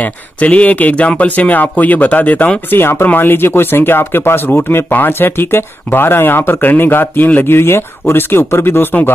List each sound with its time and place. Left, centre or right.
0.0 s speech: centre